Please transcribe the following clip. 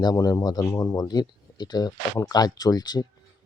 বৃন্দাবনের মদনমোহন মন্দির, এটা এখন কাজ চলছে।